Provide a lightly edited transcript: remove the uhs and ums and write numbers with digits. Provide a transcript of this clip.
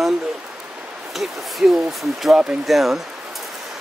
Keep the fuel from dropping down.